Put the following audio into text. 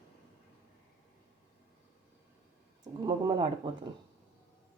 గుమగుమలాడిపోతుంది.